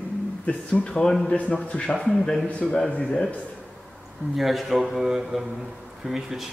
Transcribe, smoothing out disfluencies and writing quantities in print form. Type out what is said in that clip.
das zutrauen, das noch zu schaffen, wenn nicht sogar Sie selbst? Ja, ich glaube, für mich wird es